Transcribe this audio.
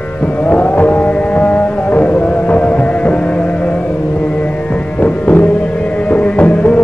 (no speech)